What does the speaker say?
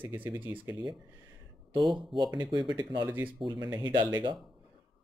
किसी भी चीज़ के लिए, तो वो अपनी कोई भी टेक्नोलॉजी इस पूल में नहीं डालेगा।